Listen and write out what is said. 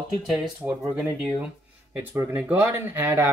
To taste, what we're gonna do is we're gonna go ahead and add